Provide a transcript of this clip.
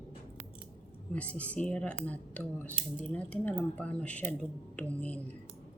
Masisira na to. So, hindi natin alam paano siya dugtungin.